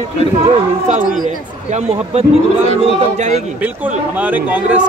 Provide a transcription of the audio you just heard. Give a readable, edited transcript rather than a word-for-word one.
जो हिंसा हुई है, क्या मोहब्बत की दुकान नूंह तक जाएगी? बिल्कुल, हमारे कांग्रेस।